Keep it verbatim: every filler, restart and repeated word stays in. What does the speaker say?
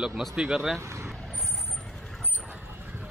लोग मस्ती कर रहे हैं।